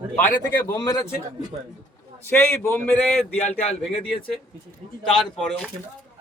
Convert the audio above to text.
বাইরে থেকে বোম মেরেছে, সেই বোম মেরে দেয়াল টেয়াল ভেঙে দিয়েছে। তারপরেও।